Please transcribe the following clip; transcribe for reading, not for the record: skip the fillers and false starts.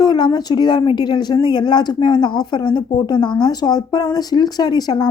இல்லாமல் சுடிதார் மெட்டீரியல்ஸ் வந்து எல்லாத்துக்குமே வந்து ஆஃபர் வந்து போட்டிருந்தாங்க. ஸோ அப்புறம் வந்து சில்க் சாரீஸ் எல்லாம்.